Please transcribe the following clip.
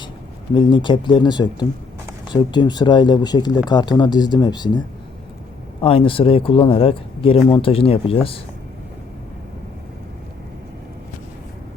Milinin keplerini söktüm. Söktüğüm sırayla bu şekilde kartona dizdim hepsini. Aynı sırayı kullanarak geri montajını yapacağız.